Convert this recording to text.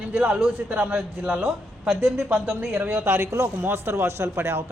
జిల్లా అల్లూరి సీతారామరాజు జిల్లాలో 18, 19, 20వ తారీఖులో ఒక మోస్తరు వర్షాలు పడే అవకాశం.